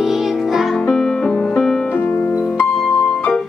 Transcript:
Тик-так.